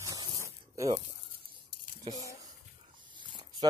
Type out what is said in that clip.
Ew. Just.